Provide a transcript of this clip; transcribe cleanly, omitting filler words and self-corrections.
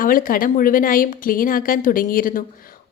അവൾ കട മുഴുവനായും ക്ലീൻ ആക്കാൻ തുടങ്ങിയിരുന്നു.